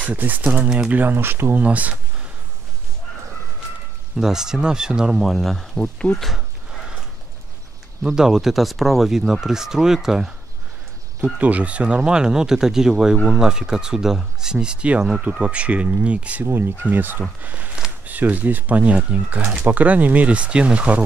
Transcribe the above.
С этой стороны я гляну, что у нас. Да, стена, все нормально. Вот тут, ну да, вот это справа видно пристройка. Тут тоже все нормально. Но вот это дерево, его нафиг отсюда снести. Оно тут вообще ни к селу, ни к месту. Все здесь понятненько. По крайней мере, стены хорошие.